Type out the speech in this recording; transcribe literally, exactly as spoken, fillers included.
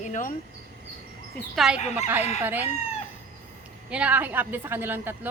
Inom. Si Sky kumakain pa rin. Yan ang aking update sa kanilang tatlo.